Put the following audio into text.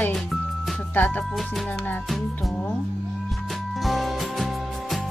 Okay. So, tatapusin na natin to.